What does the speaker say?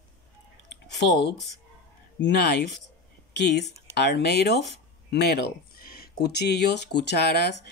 Forks, knives, keys are made of metal. Cuchillos, cucharas,